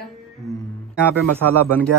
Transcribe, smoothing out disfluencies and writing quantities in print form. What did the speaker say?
यहाँ पे मसाला बन गया।